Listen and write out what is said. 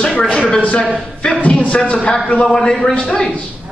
Cigarettes should have been set 15 cents a pack below our neighboring states.